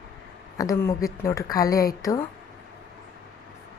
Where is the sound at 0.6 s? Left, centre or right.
Centre.